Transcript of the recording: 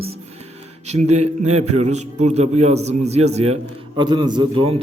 Şimdi ne yapıyoruz? Burada bu yazdığımız yazıya adınızı, doğum